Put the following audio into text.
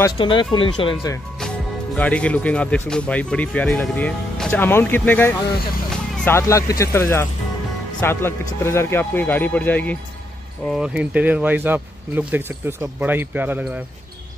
First owner है, full insurance है। गाड़ी की लुकिंग आप देख सकते हो भाई, बड़ी प्यारी लग रही है। अच्छा, अमाउंट कितने का है? 7,75,000। 7,75,000 की आपको ये गाड़ी पड़ जाएगी। और इंटीरियर वाइज आप लुक देख सकते हो उसका, बड़ा ही प्यारा लग रहा है।